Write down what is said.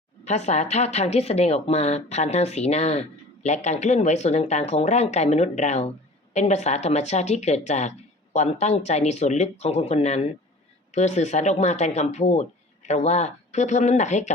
ภาษาท่าทางที่แสดงออกมาผ่านทางสีหน้า และการเคลื่อนไหวส่วนต่างๆของร่างกายมนุษย์เรา เป็นภาษาธรรมชาติที่เกิดจากความตั้งใจในส่วนลึกของคนคนนั้น เพื่อสื่อสารออกมาแทนคำพูดหรือว่าเพื่อเพิ่มน้ำหนักให้กับ